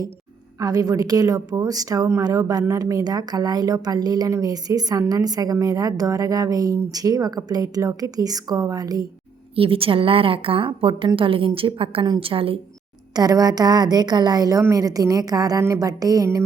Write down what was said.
అవి ఉడికేలోపు స్టవ్ మరో బర్నర్ మీద కళాయిలో పల్లీలను వేసి సన్నని సెగ మీద దోరగా వేయించి ఒక ప్లేట్లోకి తీసుకోవాలి. ఇవి చల్లారాక పొట్టును తొలగించి పక్కనుంచాలి. తర్వాత అదే కళాయిలో మీరు తినే కారాన్ని బట్టి ఎండు.